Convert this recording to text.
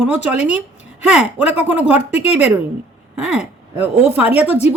চলেনি। হ্যাঁ, ওরা কখনো ঘর থেকেই বেরোয়নি। হ্যাঁ, ও ফারিয়া তো জীবন।